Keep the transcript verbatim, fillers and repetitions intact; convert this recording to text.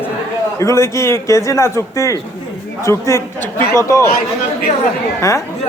এগুলো কি কেজি না চুক্তি? চুক্তি। চুক্তি কত? হ্যাঁ।